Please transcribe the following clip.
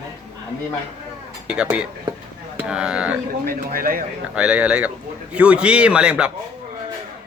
อันนี้ไหม กะปิ เมนูไฮไลท์ อะไรอะไรกับชูชีมาเล่งปรับ